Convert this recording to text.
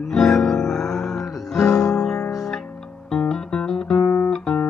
Never my love.